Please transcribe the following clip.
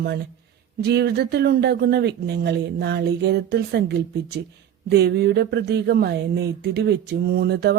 ജീവിതത്തിലുണ്ടാകുന്ന വിഘ്നങ്ങളെ നാളികേരത്തിൽ സങ്കല്പിച്ച് ദേവിയുടെ പ്രതീകമായ നെയ്ത്തിരി വെച്ച് 3 തവണ.